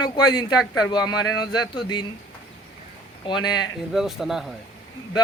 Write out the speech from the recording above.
কয়দিন থাকতে পারবো আমার এনে যতদিন মানে এর ব্যবস্থা না হয়।